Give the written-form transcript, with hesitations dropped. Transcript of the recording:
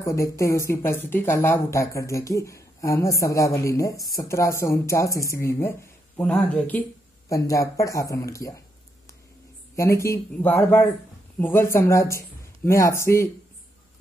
को देखते हुए उसकी परिस्थिति का लाभ उठाकर जो है कि अहमद शाह अब्दाली ने 1749 ईस्वी में पुनः जो है कि पंजाब पर आक्रमण किया। यानी कि बार बार मुगल साम्राज्य में आपसी।